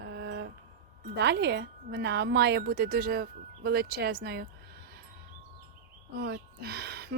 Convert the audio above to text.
Далі вона має бути дуже величезною. От.